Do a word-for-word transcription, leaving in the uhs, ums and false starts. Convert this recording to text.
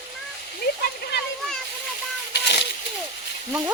मी पण घालीन. मग.